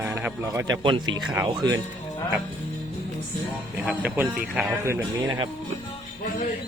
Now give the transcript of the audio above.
นะครับ เราก็จะพ่นสีขาวคืนนะครับ นี่ครับ จะพ่นสีขาวคืนแบบนี้นะครับ